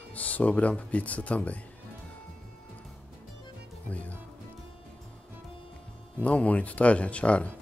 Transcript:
Sobre a pizza também. Aí, ó. Não muito, tá, gente? Olha.